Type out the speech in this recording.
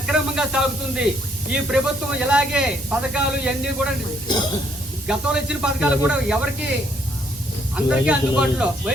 అక్రమంగా సాగుతుంది. ఈ ప్రభుత్వం ఇలాగే పథకాలు ఇవన్నీ కూడా గతంలో ఇచ్చిన పథకాలు కూడా ఎవరికి అందరికీ అందుబాటులో.